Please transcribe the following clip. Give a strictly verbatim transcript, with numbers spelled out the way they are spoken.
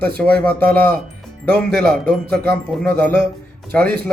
Shivai माताला dome दिला, डोमचं काम पूर्ण झालं. चाळीस.